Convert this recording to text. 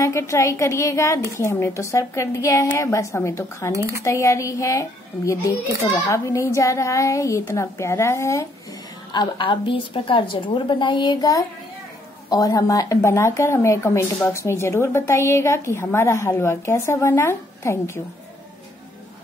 के ट्राई करिएगा। देखिए हमने तो सर्व कर दिया है, बस हमें तो खाने की तैयारी है। अब ये देख के तो रहा भी नहीं जा रहा है, ये इतना प्यारा है। अब आप भी इस प्रकार जरूर बनाइएगा और हम बनाकर हमें कमेंट बॉक्स में जरूर बताइएगा कि हमारा हलवा कैसा बना। Thank you.